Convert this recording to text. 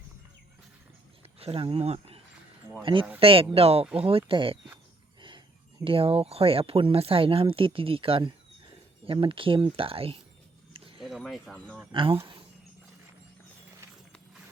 ฝรั่งม่วง อันนี้แตกดอก โอ้ย แตก เดี๋ยวค่อยเอาฝุ่นมาใส่นะ ให้มันติดดีๆ ก่อน อย่ามันเค็มตาย ได้หน่อไม้สามหน่อ เอา